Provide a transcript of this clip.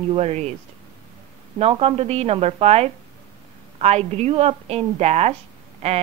You were raised. Now come to the number 5. I grew up in dash.